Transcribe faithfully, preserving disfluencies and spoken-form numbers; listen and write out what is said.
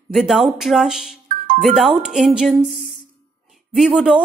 Without rush, without engines, we would all.